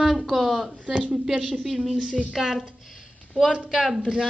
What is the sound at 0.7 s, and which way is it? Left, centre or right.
Child singing, right.